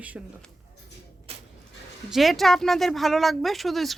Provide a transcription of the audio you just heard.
সুন্দর। যেটা আপনাদের ভালো লাগবে শুধু।